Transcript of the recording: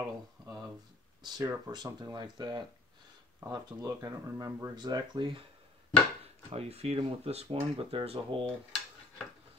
Of syrup or something like that. I'll have to look. I don't remember exactly how you feed them with this one, but there's a whole